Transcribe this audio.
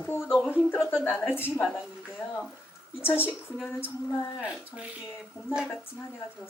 너무 힘들었던 나날들이 많았는데요. 2019년은 정말 저에게 봄날 같은 한 해가 되었습니다.